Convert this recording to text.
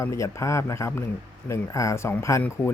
ความละเอียดภาพนะครับ1 1 2,000คูณ